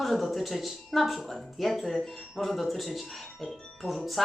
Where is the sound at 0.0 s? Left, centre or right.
Centre.